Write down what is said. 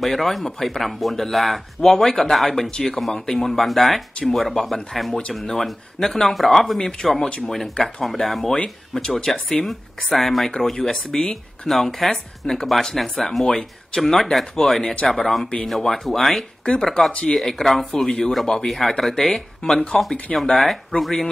329ដុល្លារ។ Huawei ក៏ដាក់ឲ្យបញ្ជាកម្មង់ទិញមុនបានដែរជាមួយរបស់បន្ថែមមួយចំនួន។ នៅក្នុងប្រអប់វាមានភ្ជាប់មកជាមួយនឹងកាសធម្មតាមួយម្ជុលចាក់ SIM ខ្សែ micro USB ខ្នង case និងក្បាលឆ្នាំងសាកមួយ។ ចំណុចដែលធ្វើឲ្យអ្នកចាប់អារម្មណ៍ពី Nova 2i គឺប្រាកដជាអេក្រង់ Full View របស់វាហើយត្រូវទេ?មិនខុសពីខ្ញុំដែររូបរាង។